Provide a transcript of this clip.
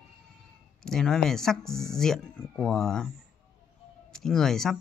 Đây nói về sắc diện của những người sắp.